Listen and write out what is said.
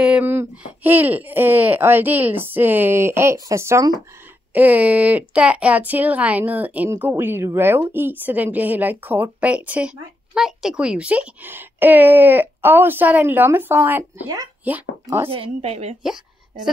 Helt og aldeles af facon. Der er tilregnet en god lille røv i, så den bliver heller ikke kort bag til. Nej. Nej, det kunne I jo se. Og så er der en lomme foran. Ja. Ja, også. Herinde bagved. Ja.